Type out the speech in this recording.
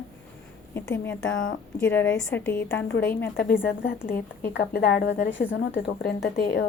इथे मी आता जिरा राईससाठी तांदूळही मी आता भिजत घातलेत. एक आपली डाळ वगैरे शिजून होते तोपर्यंत ते.